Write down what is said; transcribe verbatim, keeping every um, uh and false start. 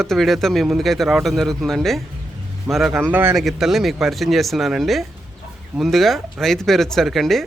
కొత్త వీడియోతో మీ ముందుకైతే రావడం జరుగుతుందండి. మరొక అందమైన గిత్తల్ని మీకు పరిచయం చేస్తున్నానండి. ముందుగా రైతు పేరు వచ్చేసరికండి.